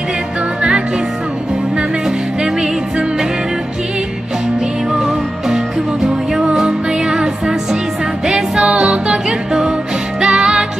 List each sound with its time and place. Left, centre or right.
0.6 s music: right
4.9 s music: centre
8.6 s music: right